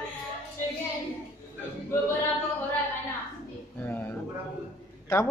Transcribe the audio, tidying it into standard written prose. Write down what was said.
Dengan beberapa orang anak. Ya. Kamu.